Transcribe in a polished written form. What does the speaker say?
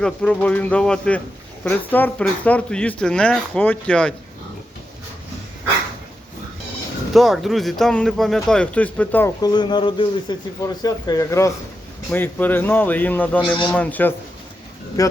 Пробував їм давати предстарт, предстарту їсти не хотять. Так, друзі, там не пам'ятаю, хтось питав, коли народилися ці поросятка, якраз ми їх перегнали, їм на даний момент зараз.